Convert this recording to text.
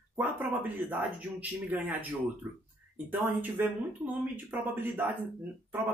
Qual a probabilidade de um time ganhar de outro? Então a gente vê muito nome de probabilidade.